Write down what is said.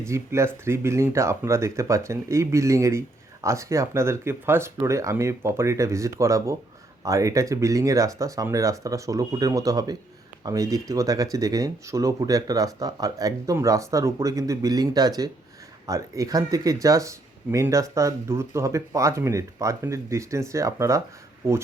G+3 বিল্ডিংটা আপনারা দেখতে পাচ্ছেন, এই বিল্ডিংয়েরই আজকে আপনাদেরকে ফার্স্ট ফ্লোরে আমি প্রপার্টিটা ভিজিট করাবো। আর এটা হচ্ছে বিল্ডিংয়ের রাস্তা, সামনের রাস্তাটা 16 ফুটের মতো হবে। আমি এই দিক থেকেও দেখাচ্ছি, দেখে নিন, 16 ফুটের একটা রাস্তা। আর একদম রাস্তার উপরে কিন্তু বিল্ডিংটা আছে। আর এখান থেকে জাস্ট মেন রাস্তার দূরত্ব হবে 5 মিনিট, 5 মিনিট ডিস্টেন্সে আপনারা পৌঁছে।